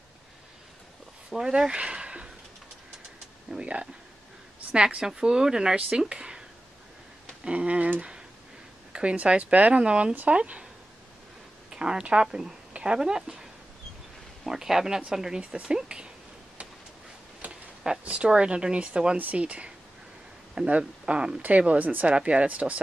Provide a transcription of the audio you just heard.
Floor there. And we got snacks and food in our sink. And a queen size bed on the one side. Countertop and cabinet. More cabinets underneath the sink. Got storage underneath the one seat. And the table isn't set up yet. It's still set.